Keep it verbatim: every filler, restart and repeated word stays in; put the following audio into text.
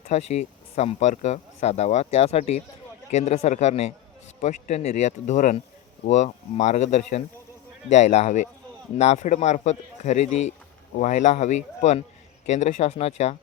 संस्थाशी संपर्क साधावा. त्यासाठी केंद्र सरकारने स्पष्ट निर्यात धोरण व मार्गदर्शन द्यायला हवे. नाफेडमार्फत खरेदी व्हायला हवी, पण केंद्र शासनाच्या.